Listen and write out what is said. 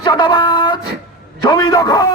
চাঁদাবাজ, জমি দখল।